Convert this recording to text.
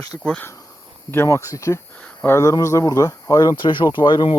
Başlık var. Gemax 2. Ayarlarımız da burada. Iron Threshold ve Iron.